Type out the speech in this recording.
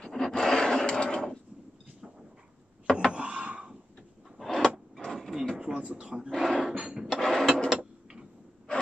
哇，一桌子团。